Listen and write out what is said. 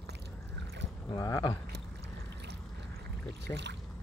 Wow. Good.